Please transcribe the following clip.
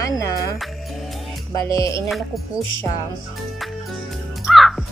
Bale, inano ko po siya.